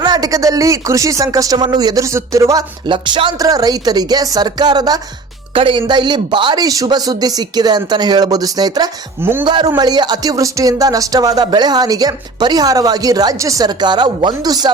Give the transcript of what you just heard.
ಕರ್ನಾಟಕದಲ್ಲಿ ಕೃಷಿ ಸಂಕಷ್ಟವನ್ನು ಎದುರಿಸುತ್ತಿರುವ ಲಕ್ಷಾಂತರ ರೈತರಿಗೆ ಸರ್ಕಾರದ ಕಡೆಯಿಂದ ಇಲ್ಲಿ ಭಾರಿ ಶುಭ ಸುದ್ದಿ ಸಿಕ್ಕಿದೆ ಅಂತಾನೆ ಹೇಳ್ಬೋದು ಸ್ನೇಹಿತರೆ. ಮುಂಗಾರು ಮಳೆಯ ಅತಿವೃಷ್ಟಿಯಿಂದ ನಷ್ಟವಾದ ಬೆಳೆ ಹಾನಿಗೆ ಪರಿಹಾರವಾಗಿ ರಾಜ್ಯ ಸರ್ಕಾರ 1,000.